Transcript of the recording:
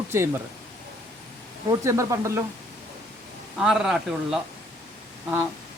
Fruit chamber പറഞ്ഞല്ലോ, 6 റാട്ടുകളുള്ള ആ.